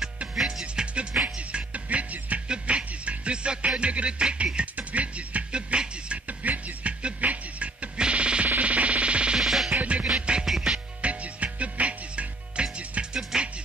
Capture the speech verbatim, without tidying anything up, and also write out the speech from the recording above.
The bitches, the bitches, the bitches, the bitches. Just suck a nigga the dicky. The bitches, the bitches, the bitches, the bitches, the bitches, the bitches. Just suck a nigga the dicky. Bitches, the bitches, bitches, the bitches.